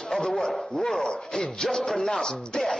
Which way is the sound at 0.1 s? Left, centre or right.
Centre.